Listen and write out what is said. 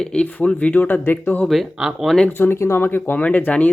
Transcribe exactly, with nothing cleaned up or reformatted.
এই ফুল ভিডিওটা দেখতে হবে। আর অনেকজন কিন্তু আমাকে কমেন্টে জানিয়ে।